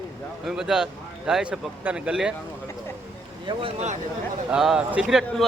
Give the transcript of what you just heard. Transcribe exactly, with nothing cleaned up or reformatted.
અમે બધા જાય છે ભક્તાને ગલે. હા, સિગરેટ પીવા.